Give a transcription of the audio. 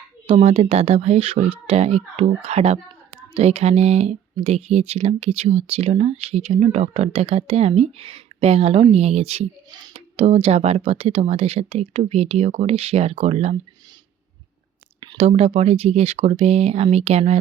তোমাদের দাদা ভাইয়ের শরীরটা একটু খারাপ, তো এখানে দেখিয়েছিলাম, কিছু হচ্ছিল না, সেই জন্য ডক্টর দেখাতে আমি ব্যাঙ্গালোর নিয়ে গেছি। তো যাবার পথে তোমাদের সাথে একটু ভিডিও করে শেয়ার করলাম। তোমরা পরে জিজ্ঞেস করবে আমি কেন।